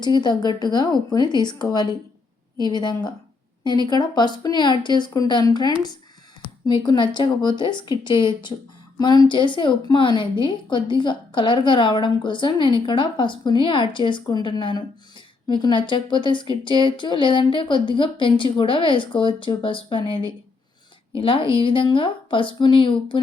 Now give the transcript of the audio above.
రుచికి తగ్గట్టుగా ఉప్పుని తీసుకోవాలి. ఈ విధంగా నేను ఇక్కడ పసుపుని యాడ్ చేసుకుంటాను ఫ్రెండ్స్. మీకు నచ్చకపోతే స్కిప్ చేయొచ్చు. మనం చేసే ఉప్మా అనేది కొద్దిగా కలర్గా రావడం కోసం నేను ఇక్కడ పసుపుని యాడ్ చేసుకుంటున్నాను. మీకు నచ్చకపోతే స్కిప్ చేయొచ్చు, లేదంటే కొద్దిగా పెంచి కూడా వేసుకోవచ్చు పసుపు అనేది. ఇలా ఈ విధంగా పసుపుని ఉప్పుని.